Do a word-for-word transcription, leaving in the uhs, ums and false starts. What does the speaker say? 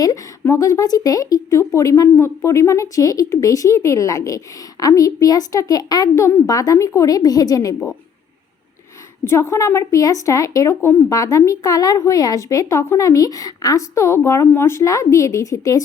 মগজভাজিতে একটু পরিমাণ পরিমাণের চেয়ে একটু বেশিই তেল লাগে। আমি পেঁয়াজটাকে একদম বাদামি করে ভেজে নেব। যখন আমার পেঁয়াজটা এরকম বাদামি কালার হয়ে আসবে, তখন আমি আস্ত গরম মশলা দিয়ে দিয়েছি। তেজ।